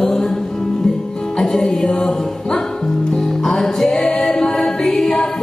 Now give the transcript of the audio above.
Ayer maravilla.